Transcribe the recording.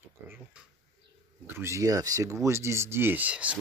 Покажу. Друзья, все гвозди здесь.